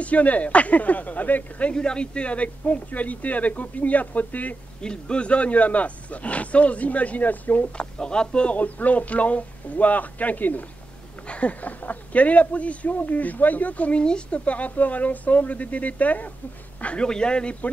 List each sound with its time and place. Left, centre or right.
0.0 s speech: left
1.7 s speech: left
4.8 s speech: left
7.7 s speech: left
8.5 s speech: left
11.2 s speech: left
16.8 s speech: left